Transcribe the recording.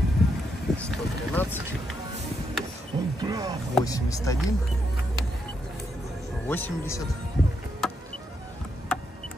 113, 81, 80.